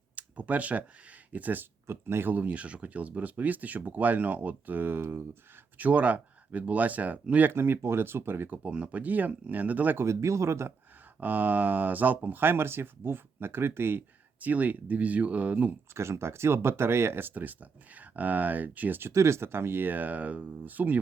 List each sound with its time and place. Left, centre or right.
0.2 s speech: right
1.9 s speech: right
2.3 s speech: right
7.5 s speech: right
10.0 s speech: right
11.2 s speech: right
14.4 s speech: right
16.0 s speech: right